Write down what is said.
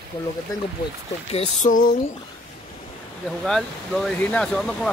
Con lo que tengo puesto, que son de jugar lo del gimnasio, ando con la